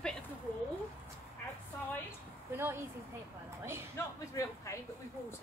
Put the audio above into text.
Bit of the wall outside. We're not using paint, by the way. Not with real paint, but with water.